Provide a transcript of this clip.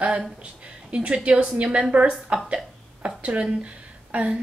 introduce new members of the.